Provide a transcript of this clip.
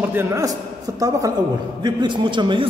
ديال النعاس في الطابق الأول. دوبليكس متميز.